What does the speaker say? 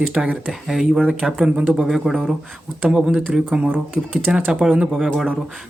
ಇಷ್ಟ ಆಗಿರುತ್ತೆ. ಈ ವಾರದ ಕ್ಯಾಪ್ಟನ್ ಬಂದು ಭವ್ಯಗೌಡ ಅವರು, ಉತ್ತಮ ಬಂದು ತ್ರಿವಿಕ್ರಮ್ ಅವರು, ಕಿಚ್ಚನ ಚಪ್ಪಾಳೆ ಬಂದು ಭವ್ಯಗೌಡ ಅವರು.